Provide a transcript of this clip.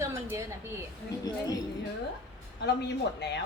รื่องมันเยอะนะพี่ ไม่เยอะ เรามีหมดแล้ว